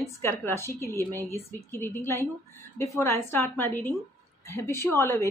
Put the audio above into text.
कर्क राशि के लिए मैं इस वीक की रीडिंग लाई हूँ। Before I start my reading, wish you all a very